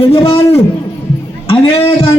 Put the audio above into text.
యజమానులు అనేక.